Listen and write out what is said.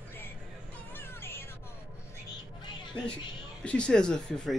Then she says a few phrases.